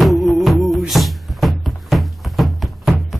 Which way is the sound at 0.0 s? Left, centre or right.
Centre.